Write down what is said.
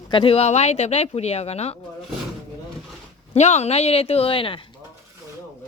ก็ถือว่าไวเติบได้ผู้เดียวกันเนาะ ย่องนะอยู่ในตู้เอ้ยน่ะ บ่ย่อง